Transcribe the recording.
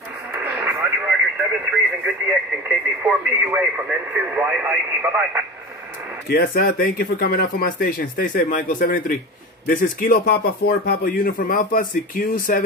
Roger, Roger, 7-3s and good DX in KP4PUA from N2YIE. Bye-bye. Yes, sir. Thank you for coming out for my station. Stay safe, Michael. 73. This is Kilo Papa 4 Papa Uniform Alpha, CQ7.